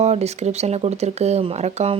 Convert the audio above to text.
டிஸ்கிரிப்ஷனில் கொடுத்துருக்கு, மறக்காம.